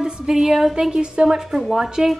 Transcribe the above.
This video. Thank you so much for watching.